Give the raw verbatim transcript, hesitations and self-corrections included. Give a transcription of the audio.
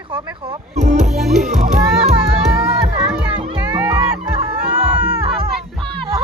ไม่ครบไม่ครบ น้ำอย่างเย็น